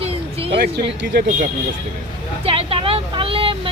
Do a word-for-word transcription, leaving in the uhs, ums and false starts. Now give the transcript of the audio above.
তারা অ্যাকচুয়ালি কি চাইতেছে আপনার কাছ থেকে? চাই তারা পারলে।